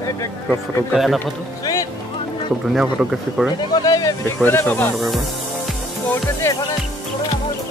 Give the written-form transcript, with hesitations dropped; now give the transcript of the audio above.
Photography, খুব ধুনীয়া photography কৰে, দেখুৱাই দিছোঁ আপোনালোকক এবাৰ।